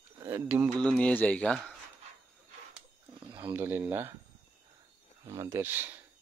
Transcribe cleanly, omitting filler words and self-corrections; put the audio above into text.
ডিমগুলো নিয়ে যাইগা। আলহামদুলিল্লাহ আমাদের।